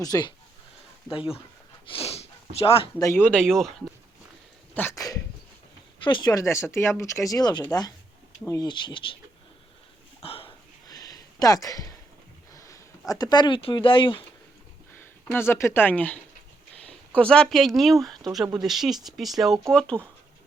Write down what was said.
Пузи. Даю. Все, даю, даю. Так. Що, стюардеса, ти яблучка з'їла вже, да? Ну, їч, їч. Так. А тепер відповідаю на запитання. Коза 5 днів, то вже буде 6 після окоту.